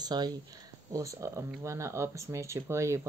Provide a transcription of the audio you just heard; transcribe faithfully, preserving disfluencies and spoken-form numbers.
اوس ونان آپس میں چھِ بایی۔